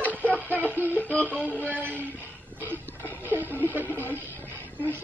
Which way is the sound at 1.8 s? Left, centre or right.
Right.